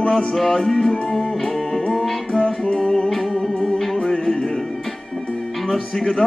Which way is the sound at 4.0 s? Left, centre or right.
Centre.